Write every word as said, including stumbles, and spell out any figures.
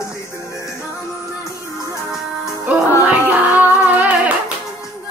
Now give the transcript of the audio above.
Oh my god!